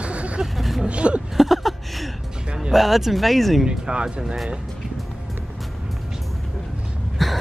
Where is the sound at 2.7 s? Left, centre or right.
Centre.